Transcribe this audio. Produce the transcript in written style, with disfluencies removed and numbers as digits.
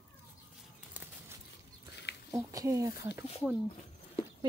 โอเคค่ะทุกคน